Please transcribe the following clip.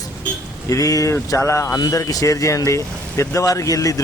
ఇది చాలా అందరికీ షేర్ చేయండి. పెద్దవారికి వెళ్ళి.